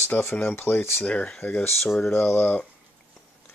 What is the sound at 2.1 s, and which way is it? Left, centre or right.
Speech, left.